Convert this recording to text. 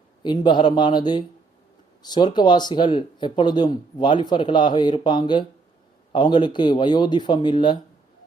இன்பகரமானது. சொர்க்கவாசிகள் எப்பொழுதும் வாலிபர்களாக இருப்பாங்க. அவங்களுக்கு வயோதிபம் இல்லை.